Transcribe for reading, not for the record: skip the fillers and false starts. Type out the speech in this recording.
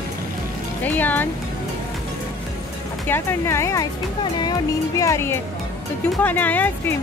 रैयान, अब क्या करना है? आइसक्रीम खाना है और नींद भी आ रही है, तो क्यों खाना है आइसक्रीम?